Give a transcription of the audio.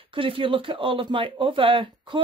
Because if you look at all of my other